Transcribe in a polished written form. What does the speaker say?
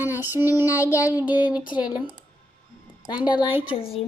Aynen, şimdi Minay gel videoyu bitirelim. Ben de like yazayım.